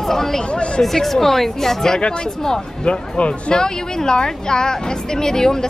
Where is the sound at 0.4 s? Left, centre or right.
Left.